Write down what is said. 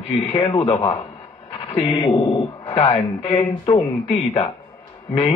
句天路的话，是一部感天动地的民。